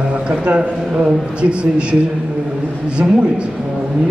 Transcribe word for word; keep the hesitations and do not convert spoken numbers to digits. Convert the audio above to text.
Когда птица еще зимует, у нее